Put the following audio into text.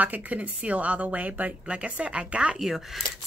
Pocket couldn't seal all the way, but like I said, I got you.